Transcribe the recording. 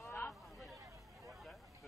What's that?